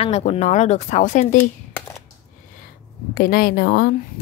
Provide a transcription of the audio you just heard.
Này của nó là được 6 cm. Cái này nó.